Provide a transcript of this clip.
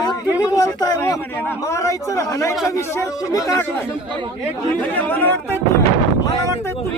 तुम्ही बोलताय हो. मारायचं आणि हाणायचा विषय तुम्ही काढलाय. म्हणजे मला वाटतंय तुम्ही.